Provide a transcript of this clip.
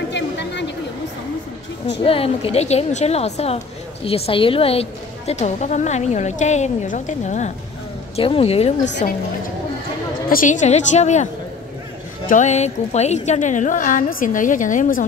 Một cái đấy chế mình sẽ lò sao giờ xài luôn cái thổ có cái mai bây giờ là chơi em nhiều rau tết nữa chứ một dưới lúc mình xong ta xin chẳng cho chia bây giờ trời ơi cụ phải cho nên là lúc ăn nó xin tới cho chẳng thấy mua xong.